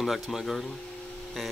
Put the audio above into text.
Back to my garden.